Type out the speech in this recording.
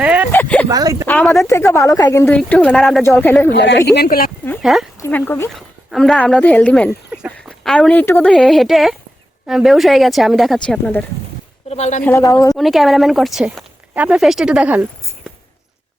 আমাদের থেকে ভালো খায়, কিন্তু একটু হলো না। আর আমরা জল খাইলে হুইলা যাই। হ্যাঁ, আমরা তো হেলদি ম্যান। আর উনি একটু কত হেঁটে বেহুশ হয়ে গেছে। আমি দেখাচ্ছি আপনাদের। হ্যালো গাও, উনি ক্যামেরাম্যান করছে। আপনার ফেসটা একটু দেখান।